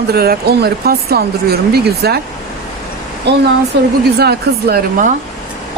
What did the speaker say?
Onları paslandırıyorum bir güzel. Ondan sonra bu güzel kızlarıma.